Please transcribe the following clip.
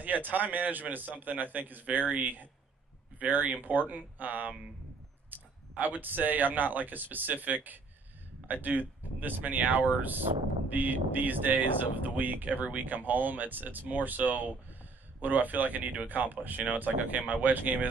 Yeah, time management is something I think is very, very important. I would say I'm not like a specific, I do this many hours these days of the week, every week I'm home. It's more so, what do I feel like I need to accomplish? You know, it's like, okay, my wedge game